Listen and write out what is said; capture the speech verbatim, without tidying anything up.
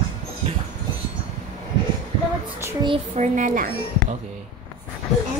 No, it's three, four na lang. Okay. And